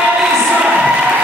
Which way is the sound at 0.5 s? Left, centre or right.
Centre.